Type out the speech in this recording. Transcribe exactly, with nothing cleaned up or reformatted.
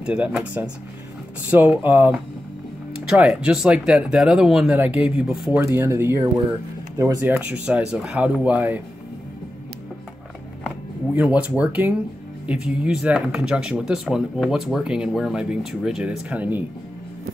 Did that make sense? So um, try it. Just like that, that other one that I gave you before the end of the year where there was the exercise of how do I, you know, what's working. If you use that in conjunction with this one, well, what's working and where am I being too rigid? It's kinda neat.